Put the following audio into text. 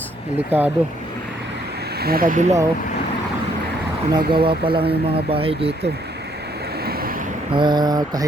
Delikado. Mga kabila oh. Ginagawa pa lang yung mga bahay dito.